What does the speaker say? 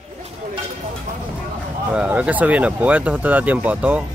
Claro, es que eso viene puesto, eso te da tiempo a todo.